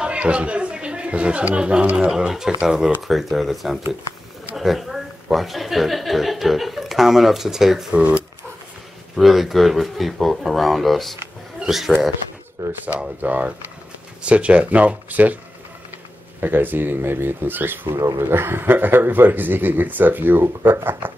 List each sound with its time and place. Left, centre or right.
0.0 s speech: right
2.0 s a woman's voice: centre
7.9 s speech: right
9.1 s speech: centre
12.6 s a sound: right
13.2 s speech: right
16.3 s speech: right